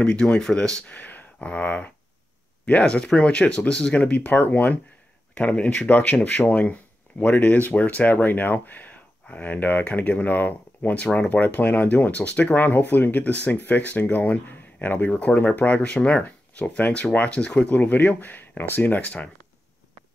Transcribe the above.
To be doing for this. Yeah, that's pretty much it. So this is going to be part one, kind of an introduction of showing what it is, where it's at right now, and kind of giving a once around of what I plan on doing. So stick around. Hopefully we can get this thing fixed and going, and I'll be recording my progress from there. So thanks for watching this quick little video, and I'll see you next time.